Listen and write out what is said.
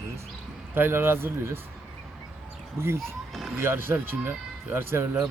Tayları hazırlıyoruz. Bugün yarışlar içinde yarışseverlere.